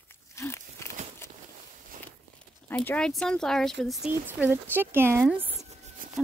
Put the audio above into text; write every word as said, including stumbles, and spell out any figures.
I dried sunflowers for the seeds for the chickens. And